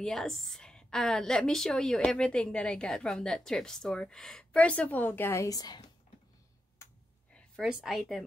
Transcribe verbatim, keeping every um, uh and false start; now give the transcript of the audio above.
Yes. Uh, let me show you everything that I got from that thrift store. First of all, guys, first item.